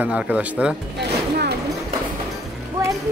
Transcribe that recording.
Arkadaşlara. Bunu aldım. Bu.